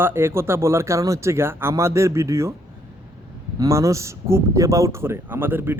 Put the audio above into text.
এ কথা বলার কারণ হচ্ছে গিয়া, আমাদের ভিডিও মানুষ খুব অ্যাবাউট করে, আমাদের ভিডিও।